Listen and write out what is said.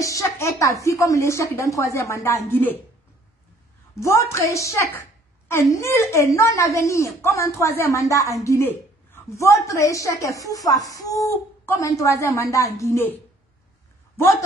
Échec est à vie comme l'échec d'un troisième mandat en Guinée. Votre échec est nul et non avenir comme un troisième mandat en Guinée. Votre échec est fou fou comme un troisième mandat en Guinée. Votre